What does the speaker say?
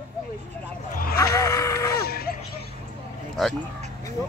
Hayi.